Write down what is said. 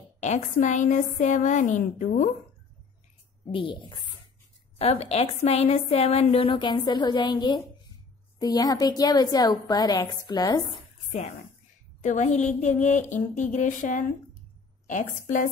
X minus 7 into dx। अब x minus 7 दोनों cancel हो जाएंगे, तो यहाँ पे क्या बचा ऊपर x plus 7। तो वही लिख देंगे integration x plus।